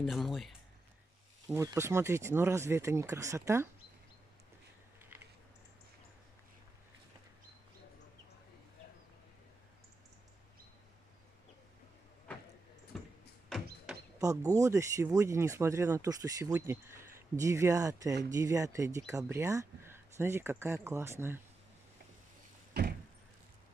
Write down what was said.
Домой. Вот, посмотрите, ну разве это не красота? Погода сегодня, несмотря на то, что сегодня 9 декабря, смотрите, какая классная.